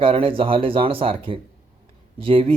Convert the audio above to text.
कारणे जाहले जाण सारखे. जेवी.